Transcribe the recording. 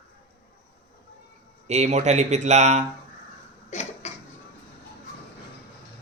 ए मोठ्या लिपीतला.